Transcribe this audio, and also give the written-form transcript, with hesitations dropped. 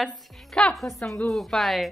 Kako sam glupa je.